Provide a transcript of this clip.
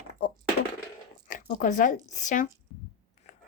оказатися.